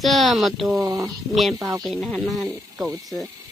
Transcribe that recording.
这么多面包给那狗吃。